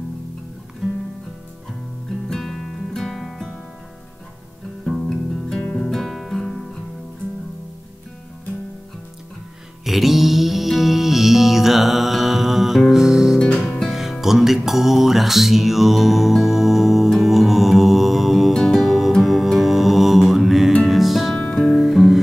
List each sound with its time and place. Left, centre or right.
2.2 s music: centre
4.8 s music: centre
5.8 s guitar: centre
9.8 s music: centre
13.4 s music: centre
13.8 s music: centre
21.4 s music: centre
21.7 s music: centre